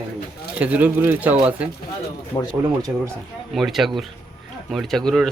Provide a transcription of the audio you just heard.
খেজুরের গুড়ের চাও আছে। ওগুলো মরিচা গুড়। মরিচা গুড়, মরিচা গুড়ের।